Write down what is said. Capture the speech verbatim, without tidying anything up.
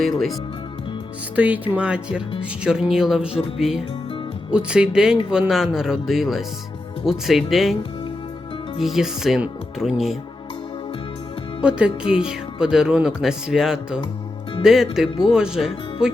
Стоїть матір, щорніла в журбі. У цей день вона народилась, у цей день її син у труні. Отакий подарунок на свято. Де ти, Боже?